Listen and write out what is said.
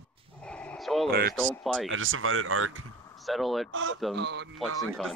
Swallows, don't fight. I just invited Ark. Settle it with the flexing contest.